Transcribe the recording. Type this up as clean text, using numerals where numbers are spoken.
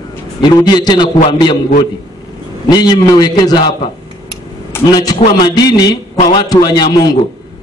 Nirudie tena kuwaambia mgodi, ninyi mmewekeza hapa, mnachukua madini kwa watu wa Nyamongo.